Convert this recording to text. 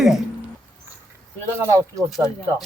ഇതിലങ്ങനെ ഇളക്കി കൊടുത്താൽ.